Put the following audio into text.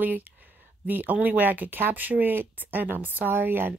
The only way I could capture it, and I'm sorry, I